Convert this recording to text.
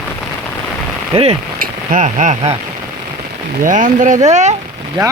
సరే. ఏంద్రదే?